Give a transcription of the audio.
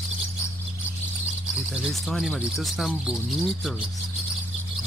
¿Qué tal estos animalitos tan bonitos?